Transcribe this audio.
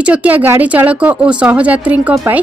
ଚକିଆ ଗାଡ଼ି ଚାଳକ ଓ ସହଯାତ୍ରୀଙ୍କ ପାଇଁ।